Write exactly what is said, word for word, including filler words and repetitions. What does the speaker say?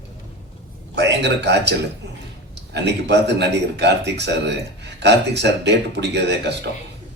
பயங்கர காய்ச்சல். அன்னைக்கு பார்த்து நடிகர் Karthik sir Karthik sir date பிடிக்கிறதே கஷ்டம்.